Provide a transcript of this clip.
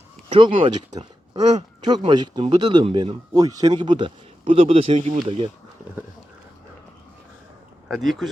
Çok mu acıktın? Ha? Çok mu acıktın? Bıdılım benim. Oy, seninki bu da. Bu da bu da, seninki bu da, gel. Hadi ye.